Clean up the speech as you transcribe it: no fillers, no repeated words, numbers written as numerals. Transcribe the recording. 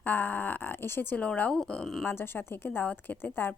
এসেছিল ওরাও মাদ্রাসা থেকে দাওয়াত খেতে। তারপর।